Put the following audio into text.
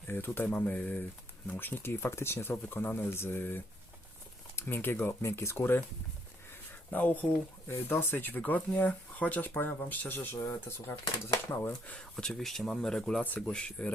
Tutaj mamy nauszniki, faktycznie są wykonane z miękkiej skóry. Na uchu dosyć wygodnie, chociaż powiem Wam szczerze, że te słuchawki są dosyć małe. Oczywiście mamy regulację.